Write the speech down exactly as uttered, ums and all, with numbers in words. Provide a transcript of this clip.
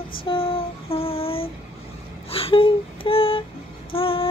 To hide. I got.